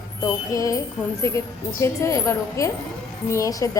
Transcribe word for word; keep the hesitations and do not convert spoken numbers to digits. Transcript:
তো ওকে ঘুম থেকে উঠেছে, এবার ওকে নিয়ে এসে।